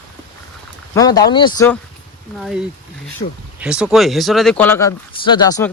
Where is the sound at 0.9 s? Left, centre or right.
Centre.